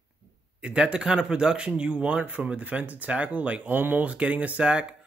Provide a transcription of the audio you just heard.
Is that the kind of production you want from a defensive tackle? Like almost getting a sack?